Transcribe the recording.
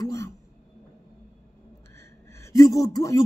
Do am. You go do am. You.